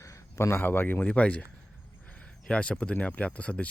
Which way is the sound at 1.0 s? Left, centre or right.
Left.